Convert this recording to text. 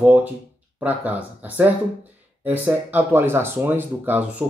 Volte para casa, tá certo? Essas é atualizações do caso.